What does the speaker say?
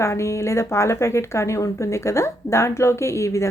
కానీ లేదా పాల ప్యాకెట్ కానీ ఉంటుంది కదా, దాంట్లోకి ఈ విధంగా.